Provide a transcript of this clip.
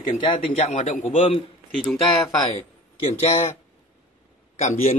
Kiểm tra tình trạng hoạt động của bơm thì chúng ta phải kiểm tra cảm biến.